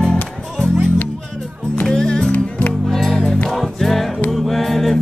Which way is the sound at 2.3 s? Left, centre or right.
Left.